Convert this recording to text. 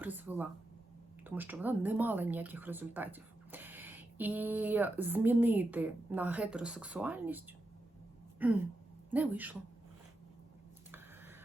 Призвела, тому що вона не мала ніяких результатів. І змінити на гетеросексуальність не вийшло.